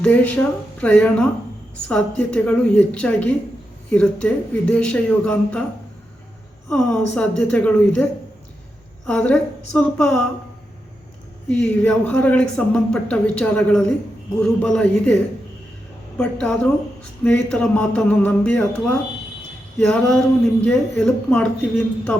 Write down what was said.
ವಿದೇಶ ಪ್ರಯಾಣ ಸಾಧ್ಯತೆಗಳು ಹೆಚ್ಚಾಗಿ ಇರುತ್ತೆ. ವಿದೇಶ ಯೋಗ ಅಂತ ಸಾಧ್ಯತೆಗಳು ಇದೆ. ಆದರೆ ಸ್ವಲ್ಪ ಈ ವ್ಯವಹಾರಗಳಿಗೆ ಸಂಬಂಧಪಟ್ಟ ವಿಚಾರಗಳಲ್ಲಿ ಗುರುಬಲ ಇದೆ. ಬಟ್ ಆದರೂ ಸ್ನೇಹಿತರ ಮಾತನ್ನು ನಂಬಿ ಅಥವಾ ಯಾರಾದರೂ ನಿಮಗೆ ಹೆಲ್ಪ್ ಮಾಡ್ತೀವಿ ಅಂತ.